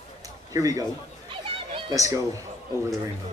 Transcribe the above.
Here we go. Let's go over the rainbow.